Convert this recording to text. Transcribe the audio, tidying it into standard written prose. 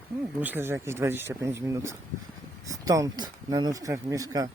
Myślę, że jakieś 25 minut stąd na nóżkach mieszka.